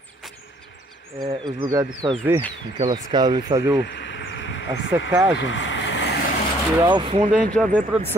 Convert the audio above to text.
Os lugares de fazer, aquelas casas de fazer a secagem. E lá ao fundo a gente já vê a produção.